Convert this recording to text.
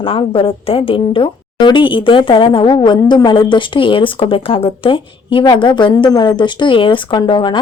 ಚೆನ್ನಾಗಿ ಬರುತ್ತೆ ದಿಂಡು. ನೋಡಿ, ಇದೇ ಥರ ನಾವು ಒಂದು ಮೊಳದಷ್ಟು ಏರಿಸ್ಕೋಬೇಕಾಗುತ್ತೆ. ಇವಾಗ ಒಂದು ಮೊಳದಷ್ಟು ಏರಿಸ್ಕೊಂಡು ಹೋಗೋಣ.